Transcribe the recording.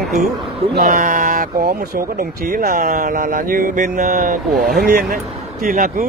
Cứ mà có một số các đồng chí là như bên của Hưng Yên đấy thì là cứ.